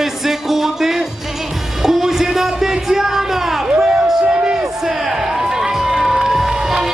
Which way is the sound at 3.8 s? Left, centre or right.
Centre.